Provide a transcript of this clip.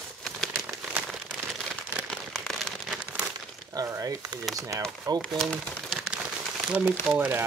Alright, it is now open. Let me pull it out.